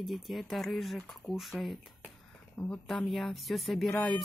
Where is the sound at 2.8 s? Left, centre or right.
Centre.